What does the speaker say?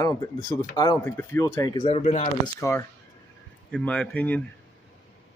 I don't think the fuel tank has ever been out of this car, in my opinion.